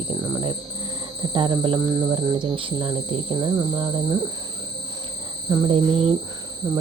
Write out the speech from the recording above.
നമ്മുടെ തട്ടാരമ്പലം എന്ന് പറയുന്ന ജംഗ്ഷനിലാണ് എത്തിയിരിക്കുന്നത്. നമ്മളവിടെ നിന്ന് നമ്മുടെ മെയിൻ നമ്മുടെ